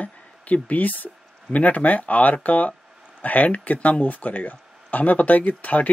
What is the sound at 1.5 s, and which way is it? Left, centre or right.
Speech, left.